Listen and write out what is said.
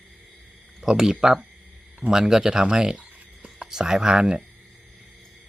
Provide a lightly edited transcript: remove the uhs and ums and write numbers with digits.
พอบีบปั๊บ มันก็จะทำให้ สายพานเนี่ย